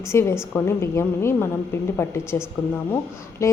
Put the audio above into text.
Mixie వేసుకొని బియ్యంని మనం పిండి పట్టించేసుకుందాము.